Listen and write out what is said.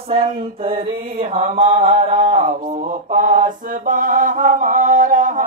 संतरी हमारा, वो पासबां हमारा।